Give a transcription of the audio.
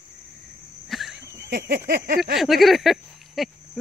Look at her.